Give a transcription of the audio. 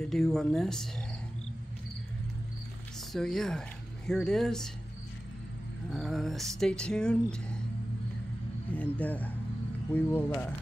To do on this. So yeah, here it is. Stay tuned, and we will.